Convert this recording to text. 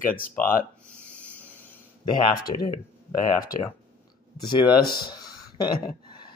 Good spot. They have to, dude. They have to. Do you see this?